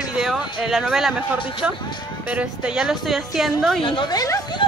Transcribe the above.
Video, la novela mejor dicho, pero ya lo estoy haciendo y... ¿La novela? ¿Qué?